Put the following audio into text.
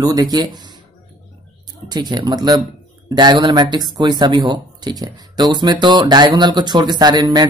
देखिए, ठीक है, मतलब डायगोनल मैट्रिक्स कोई सा भी हो, ठीक है, तो उसमें तो डायगोनल को छोड़ के सारे एलिमेंट।